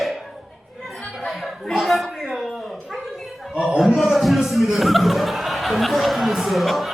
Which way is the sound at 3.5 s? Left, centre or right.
Right.